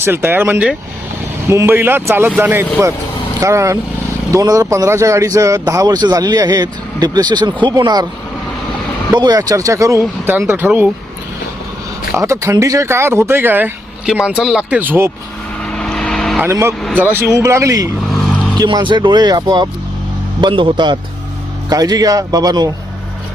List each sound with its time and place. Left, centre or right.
0.0 s speech: right
3.4 s a man's voice: right
9.1 s a man's voice: right
10.0 s speech: right
12.1 s speech: right
14.0 s speech: centre
14.7 s speech: right
15.6 s vehicle: centre
16.5 s speech: right
17.2 s a man's voice: right
18.5 s speech: right
20.4 s speech: right
21.7 s a man's voice: right